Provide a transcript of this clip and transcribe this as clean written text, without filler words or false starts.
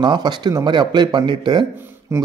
first இந்த மாதிரி apply பண்ணிவிட்டு உங்கள்